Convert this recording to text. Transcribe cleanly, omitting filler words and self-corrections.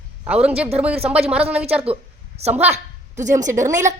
औरंगजेब धर्मवीर संभाजी महाराजांना विचारतो, "संभा, तुझे हमसे डर नहीं लगता?"